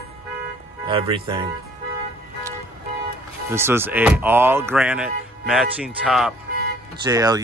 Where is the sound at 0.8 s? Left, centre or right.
Centre.